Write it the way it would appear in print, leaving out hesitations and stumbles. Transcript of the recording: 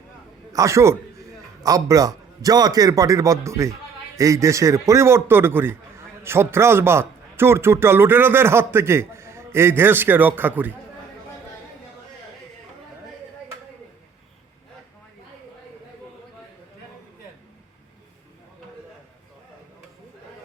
আসুন আমরা জাকের পার্টির মাধ্যমে এই দেশের পরিবর্তন করি, সন্ত্রাসবাদ, চোর চোরটা লুটেরাদের হাত থেকে এই দেশকে রক্ষা করি।